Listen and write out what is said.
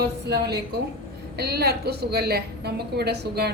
അസ്സലാമു അലൈക്കും. എല്ലാവർക്കും സുഖമല്ലേ? നമുക്കിവിടെ സുഖമാണ്.